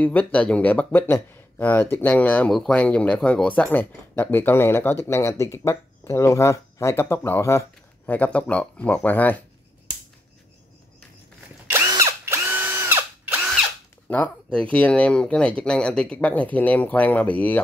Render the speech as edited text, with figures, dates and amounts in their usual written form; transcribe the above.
Vít là dùng để bắt vít này, chức năng mũi khoan dùng để khoan gỗ sắt này. Đặc biệt con này nó có chức năng anti kickback luôn ha, hai cấp tốc độ ha, hai cấp tốc độ 1 và 2. Đó, thì khi anh em cái này chức năng anti kickback này, khi anh em khoan mà bị gặp.